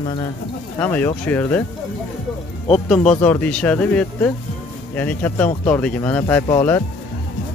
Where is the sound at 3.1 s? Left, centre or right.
Centre.